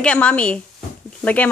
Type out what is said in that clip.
Look at mommy. Look at.